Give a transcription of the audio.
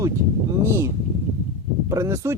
Ні. Принесуть.